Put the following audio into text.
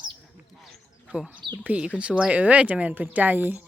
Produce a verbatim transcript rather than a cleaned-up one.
โอ้คุณพี่คุณสวยเอ้ยจะแม่นเป็นใจ